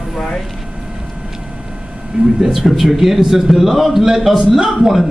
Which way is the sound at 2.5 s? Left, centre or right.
Centre.